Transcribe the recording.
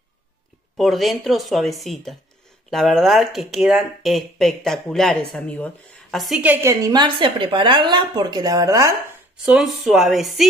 Por dentro suavecitas. La verdad que quedan espectaculares, amigos. Así que hay que animarse a prepararlas porque la verdad son suavecitas.